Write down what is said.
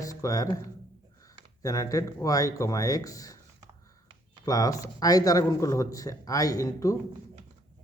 Square generated y comma x plus I দ্বারা গুণ করলে হচ্ছে I into.